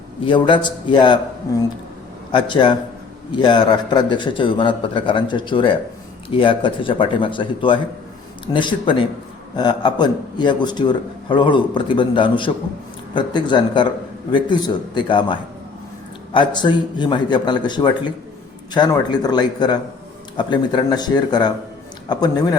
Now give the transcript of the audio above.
एवढाच या आजच्या या राष्ट्राध्यक्षाच्या विमानात पत्रकारांच्या चोऱ्या या कथेच्या पाठीमागचा हेतू आहे. निश्चितपणे आपण या गोष्टीवर हळूहळू प्रतिबंध आणू शकू. प्रत्येक जाणकार व्यक्तीचं ते काम आहे. आजची ही माहिती आपल्याला कशी वाटली? छान वाटली तर लाईक करा, आपल्या मित्रांना शेअर करा. आपण नवीन.